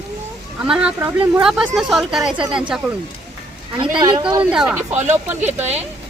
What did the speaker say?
आम्हाला हा प्रॉब्लेम मुळापासून सॉल्व्ह करायचा आहे त्यांच्याकडून आणि त्यांनी करून द्यावा. फॉलोअप पण घेतोय.